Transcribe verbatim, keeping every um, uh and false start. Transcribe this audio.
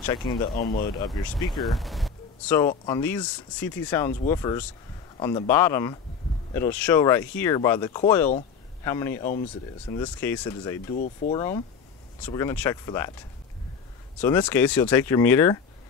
Checking the ohm load of your speaker. So on these C T Sounds woofers, on the bottom, it'll show right here by the coil how many ohms it is. In this case, it is a dual four ohm. So we're gonna check for that. So in this case, you'll take your meter.